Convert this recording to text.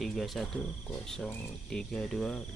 31032.